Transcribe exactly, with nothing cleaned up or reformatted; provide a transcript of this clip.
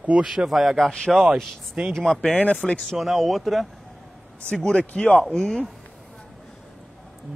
Coxa, vai agachar, ó, estende uma perna, flexiona a outra. Segura aqui, ó, um,